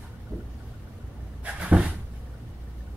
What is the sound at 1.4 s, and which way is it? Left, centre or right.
Cupboard open or close, centre.